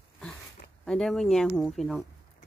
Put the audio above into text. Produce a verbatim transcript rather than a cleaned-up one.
มาเด้อมาแงหูพี่น้อง